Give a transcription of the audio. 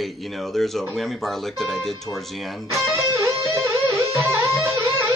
You know, there's a whammy bar lick that I did towards the end.